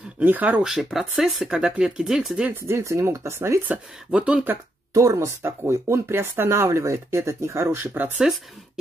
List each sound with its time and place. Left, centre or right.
0.2 s speech: right
0.6 s speech: centre
2.5 s speech: right
3.6 s speech: right
4.9 s speech: right
5.4 s speech: right